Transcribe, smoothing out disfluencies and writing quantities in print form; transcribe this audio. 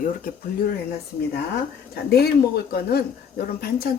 이렇게 분류를 해놨습니다. 자, 내일 먹을 거는 이런 반찬.